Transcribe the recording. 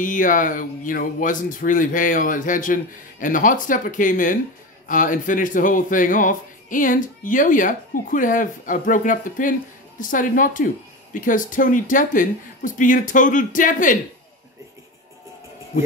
He, wasn't really paying all attention, and the Hot Stepper came in and finished the whole thing off. And Yoya, who could have broken up the pin, decided not to, because Tony Deppen was being a total Deppen.